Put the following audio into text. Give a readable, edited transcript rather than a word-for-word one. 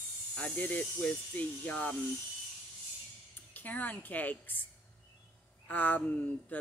I did it with the Caron cakes, the